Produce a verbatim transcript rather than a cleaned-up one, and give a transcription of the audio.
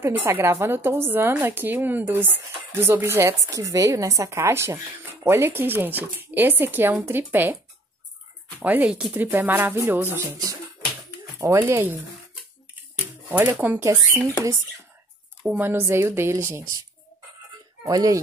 Pra mim tá gravando, eu tô usando aqui um dos, dos objetos que veio nessa caixa. Olha aqui, gente, esse aqui é um tripé. Olha aí que tripé maravilhoso, gente. Olha aí. Olha como que é simples o manuseio dele, gente. Olha aí.